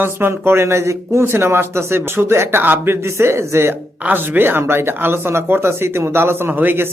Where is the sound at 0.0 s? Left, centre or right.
Right.